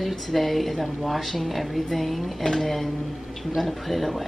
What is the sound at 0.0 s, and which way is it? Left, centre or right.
A woman's voice, centre.